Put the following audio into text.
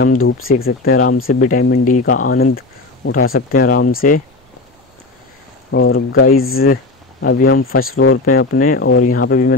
हम धूप सेक सकते हैं आराम से, विटामिन डी का आनंद उठा सकते हैं आराम से। और गाइज़ अभी हम फर्स्ट फ्लोर पे अपने, और यहाँ पे भी मैं।